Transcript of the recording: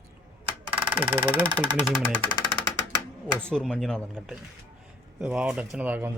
இப்போ பார்த்தா full finishing பண்ணியாச்சு. ஒசூர் மஞ்சுநாதன் கட்டை. இது வாவட்டம் சின்னதாக வந்து.